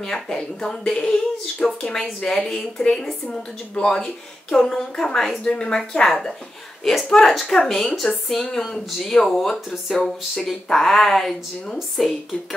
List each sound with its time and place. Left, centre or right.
0.0 s speech: centre